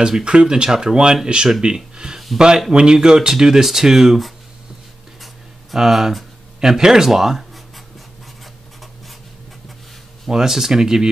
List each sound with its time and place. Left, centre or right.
0.2 s speech: right
2.0 s a sound: centre
2.3 s speech: centre
5.8 s speech: centre
10.3 s speech: centre